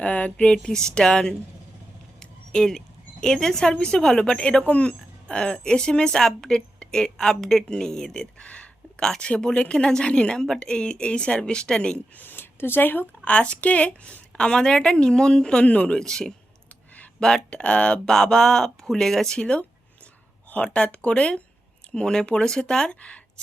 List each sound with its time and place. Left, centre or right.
0.0 s a woman's voice: left; by 1.4 s centre
2.1 s a sound: centre
3.7 s a woman's voice: centre
12.1 s speech: left
13.2 s a woman's voice: left
15.6 s speech: left
16.0 s a woman's voice: centre
17.5 s speech: left
18.1 s a woman's voice: centre
19.4 s a woman's voice: centre